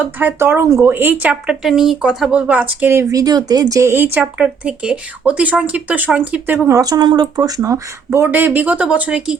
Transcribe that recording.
অধ্যায় তরঙ্গ, এই চ্যাপ্টারটা নিয়ে কথা বলবো আজকের এই ভিডিওতে, যে এই চ্যাপ্টার থেকে অতি সংক্ষিপ্ত, সংক্ষিপ্ত এবং রচনামূলক প্রশ্ন বোর্ডে বিগত বছরে কি